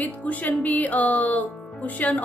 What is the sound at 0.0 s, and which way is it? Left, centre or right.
A woman's voice, left.